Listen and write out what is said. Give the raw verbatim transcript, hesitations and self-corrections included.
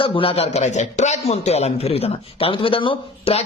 गुणाकार करायचा आहे. ट्रॅक म्हणतो याला आम्ही फिरविताना. काय म्हणतो मित्रांनो? ट्रॅक.